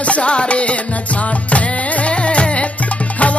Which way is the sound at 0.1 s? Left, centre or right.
Left.